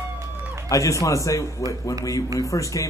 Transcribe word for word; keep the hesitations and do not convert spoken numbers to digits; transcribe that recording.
I just want to say, when we, when we first came.